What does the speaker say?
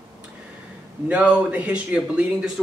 Know the history of bleeding disorders.